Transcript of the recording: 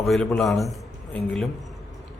Available ആണ്. എങ്കിലും.